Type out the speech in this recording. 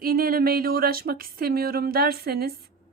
İğnelemeyle uğraşmak istemiyorum derseniz.